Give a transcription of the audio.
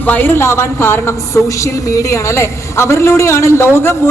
വൈറലാവാൻ കാരണം social media ആണ്, അല്ലെ? അവരിലൂടെയാണ് ലോകം.